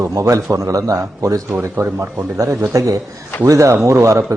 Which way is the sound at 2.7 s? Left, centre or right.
Right.